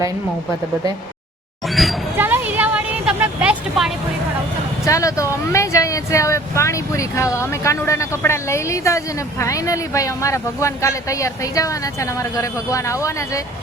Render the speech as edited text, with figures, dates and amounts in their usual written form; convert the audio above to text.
લાઈનમાં ઊભા હતા બધા. ચાલો, હીરાવાડીની તમને બેસ્ટ પાણીપુરી ખવડાવું, ચલો. ચાલો, તો અમે જઈએ છીએ હવે પાણીપુરી ખાવા. અમે કાનુડાના કપડાં લઈ લીધા છે ને ફાઇનલી ભાઈ અમારા ભગવાન કાલે તૈયાર થઈ જવાના છે અને અમારા ઘરે ભગવાન આવવાના છે.